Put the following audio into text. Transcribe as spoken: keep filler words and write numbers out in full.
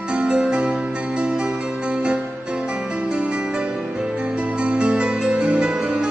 (no speech)